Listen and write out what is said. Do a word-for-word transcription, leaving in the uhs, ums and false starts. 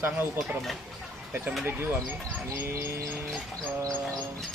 चांगला उपक्रम आहे, त्याच्यामध्ये घेऊ आम्ही आणि.